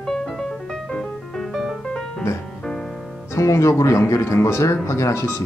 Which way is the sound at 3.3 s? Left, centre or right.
Left.